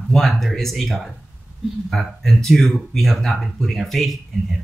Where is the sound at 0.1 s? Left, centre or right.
Centre.